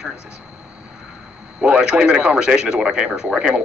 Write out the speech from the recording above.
Turns this. Well, a 20-minute conversation is what I came here for. I came.